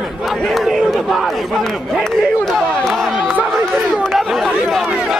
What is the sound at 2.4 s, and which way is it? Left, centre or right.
Chatter, centre.